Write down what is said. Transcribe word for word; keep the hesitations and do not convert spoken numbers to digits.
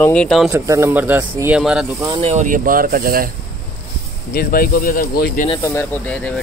Korangi town sector number दस, ये हमारा दुकान है और ये बाहर का जगह है। जिस भाई को भी अगर गोश्त देना है तो मेरे को दे दे।